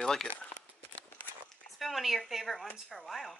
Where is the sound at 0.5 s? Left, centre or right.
Left.